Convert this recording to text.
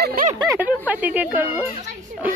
রূপাদিকে করবো।